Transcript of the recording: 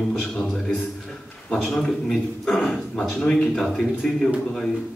越関西です。町の駅伊達についてお伺い。